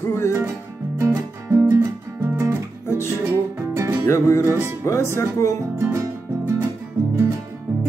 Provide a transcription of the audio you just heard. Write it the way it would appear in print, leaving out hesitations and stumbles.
Отчего я вырос босяком.